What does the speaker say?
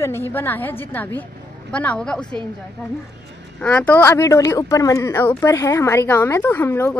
नहीं बना है, जितना भी बना होगा उसे एंजॉय करना। हाँ, तो अभी डोली ऊपर है हमारे गांव में, तो हम लोग।